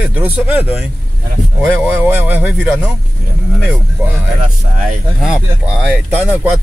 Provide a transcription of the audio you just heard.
Medroso, sou medonho, hein? Olha, olha, olha, olha, vai virar não? Meu pai. Ela sai. Rapaz, tá na 4.